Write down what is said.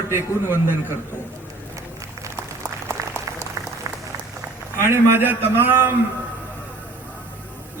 टेकून वंदन करतो. आणि माझ्या तमाम.